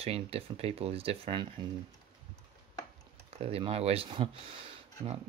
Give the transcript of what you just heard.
Between different people is different, and clearly my way's not.